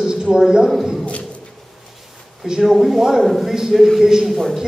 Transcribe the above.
To our young people. Because, you know, we want to increase the education of our kids.